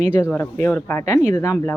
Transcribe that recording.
Images வரக்கூடிய ஒரு pattern. இதுதான்.